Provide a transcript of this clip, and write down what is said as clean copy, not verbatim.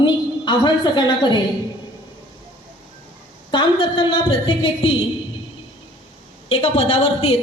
मी आव्हान सगळ्यांना करेल, काम करताना प्रत्येक व्यक्ती एका पदावरती.